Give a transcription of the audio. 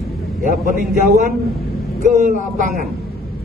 Ya, peninjauan ke lapangan.